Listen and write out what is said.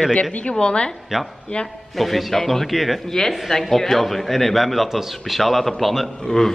Ik heb die gewonnen. Ja. Ja. Proficiat nog een keer, hè. Yes, dankjewel. Op jouw nee, wij hebben dat als speciaal laten plannen.